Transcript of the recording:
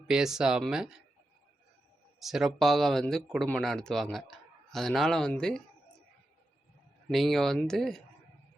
பேசாமல் சிறப்பாக வந்து குடும்பம் நடத்துவாங்க. அதனால் வந்து நீங்கள் வந்து.